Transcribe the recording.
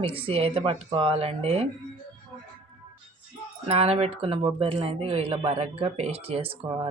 Mixie అయితే పట్టుకోవాలండి. నానబెట్టుకున్న బొబ్బర్లను అయితే ఇలా బరగ్గా పేస్ట్ చేసుకోవాలి.